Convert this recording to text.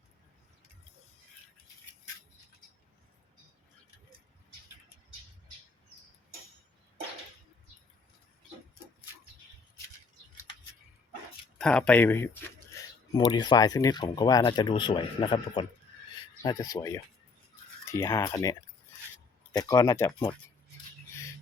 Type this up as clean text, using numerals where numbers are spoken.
ถ้าเอาไป modify สักนิดผมก็ว่าน่าจะดูสวยนะครับทุกคน น่าจะสวยอยู่ T5 คันนี้ แต่ก็น่าจะหมด